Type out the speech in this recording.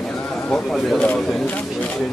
Korkma diyorlar.